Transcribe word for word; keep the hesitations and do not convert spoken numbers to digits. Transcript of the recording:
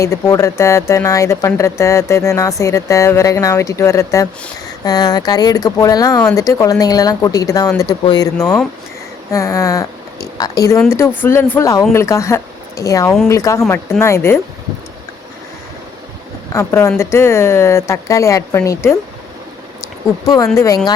இது போடுறத அத்தை, நான் இதை பண்ணுறத அத்தை, இதை நான் செய்கிறத, விறகு நான் வெட்டிட்டு வர்றத, கறி எடுக்க போலலாம் வந்துட்டு குழந்தைங்களெல்லாம் கூட்டிக்கிட்டு தான் வந்துட்டு போயிருந்தோம். இது வந்துட்டு full and full அவங்களுக்காக அவங்களுக்காக மட்டும்தான் இது. அப்புறம் வந்துட்டு தக்காளி ஆட் பண்ணிவிட்டு உப்பு வந்து வெங்காயம்.